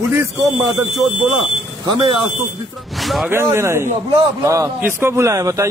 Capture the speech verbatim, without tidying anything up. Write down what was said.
Police को मादरचोद बोला हमें आशुतोष मिश्रा। भागेंगे नहीं। बुला बुला। हाँ, किसको बुलाए बताइए।